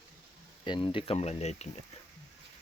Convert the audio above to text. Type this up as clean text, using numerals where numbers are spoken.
End complaint ആയിട്ടുണ്ട്.